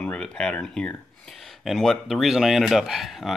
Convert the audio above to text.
Rivet pattern here. And what the reason I ended up